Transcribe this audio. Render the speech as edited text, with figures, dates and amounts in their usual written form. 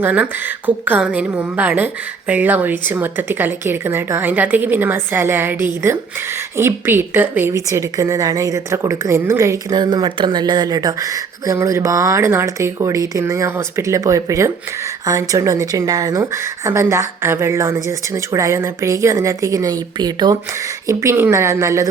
കാരണം കുക്കാവുന്നതിന് മുമ്പാണ് വെള്ളം ഒഴിച്ച് മൊത്തത്തിൽ കലക്കിയെടുക്കുന്നത് കേട്ടോ. അതിന്റെ അകത്തേക്ക് പിന്നെ മസാല ആഡ് ചെയ്ത് ഇപ്പിയിട്ട് വേവിച്ചെടുക്കുന്നതാണ്. ഇതെത്ര കൊടുക്കുന്നത്, എന്നും കഴിക്കുന്നതൊന്നും അത്ര നല്ലതല്ല കേട്ടോ. അപ്പോൾ ഞങ്ങൾ ഒരുപാട് നാളത്തേക്ക് കൂടിയിട്ട് ഇന്ന് ഞാൻ ഹോസ്പിറ്റലിൽ പോയപ്പോഴും വാങ്ങിച്ചുകൊണ്ട് വന്നിട്ടുണ്ടായിരുന്നു. അപ്പോൾ എന്താ, വെള്ളം ഒന്ന് ജസ്റ്റ് ഒന്ന് ചൂടായി വന്നപ്പോഴേക്കും അതിനകത്തേക്ക് ഞാൻ ഇപ്പി ഇട്ടു. ഇപ്പി ഇനി നല്ലത്.